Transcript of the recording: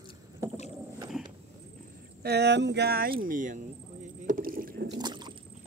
Em gái miền quê.